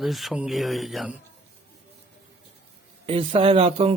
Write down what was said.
সঙ্গী হয়ে যান। এসআইয়ের আতঙ্ক।